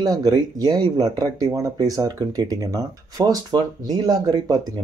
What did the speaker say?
நீலாங்கரை ஏன் இவ்வளோ அட்ராக்டிவான பிளேஸாக இருக்குன்னு கேட்டிங்கன்னா, ஃபர்ஸ்ட் ஒன் நீலாங்கரை பார்த்தீங்கன்னா.